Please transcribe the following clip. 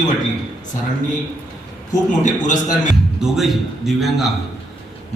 वाटली. सरांनी खूप मोठे पुरस्कार, दोघंही दिव्यांग आहोत.